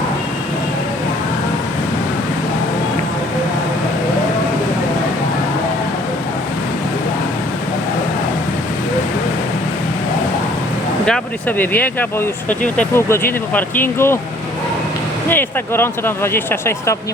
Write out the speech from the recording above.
Gabry sobie biega, bo już chodzimy te pół godziny po parkingu. Nie jest tak gorąco, tam 26 stopni.